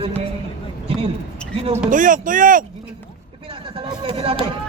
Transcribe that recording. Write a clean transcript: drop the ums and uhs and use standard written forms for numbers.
Jinil. Tuyok, tuyok! Ipinasa sa loob kay Pilate.